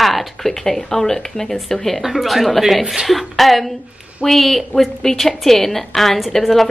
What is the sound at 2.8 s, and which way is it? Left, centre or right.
Speech, centre.